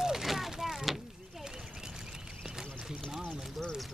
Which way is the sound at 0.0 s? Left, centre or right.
Centre.